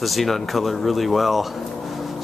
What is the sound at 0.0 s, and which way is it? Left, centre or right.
Speech, centre.